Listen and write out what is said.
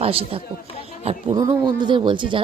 পাশে থাকো। আর পুরনো বন্ধুদের বলছি, যারা